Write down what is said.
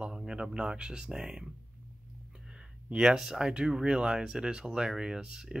Long and obnoxious name. Yes, I do realize it is hilarious.